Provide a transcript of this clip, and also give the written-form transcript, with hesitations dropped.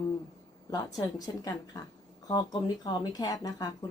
เลาะเชิงเช่นกันค่ะ คอกลมนี่คอไม่แคบนะคะคุณ